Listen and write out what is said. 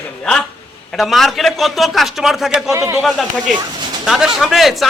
হ্যাঁ, এটা মার্কেটে কত কাস্টমার থাকে, কত দোকানদার থাকে, তাদের সামনে।